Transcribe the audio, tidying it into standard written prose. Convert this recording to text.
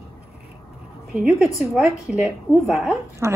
Puis, où que tu vois qu'il est ouvert.